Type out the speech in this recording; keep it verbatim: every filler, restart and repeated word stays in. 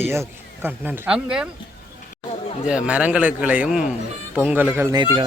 Okay, நன்றி. அங்கே இந்த மரங்களுக்குள்ளையும் பொங்கல்கள் நேர்த்திகள்.